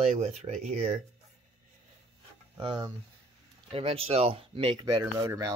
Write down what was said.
Play with right here. And eventually I'll make better motor mounts.